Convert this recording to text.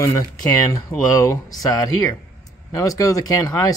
On the CAN low side here. Now let's go to the CAN high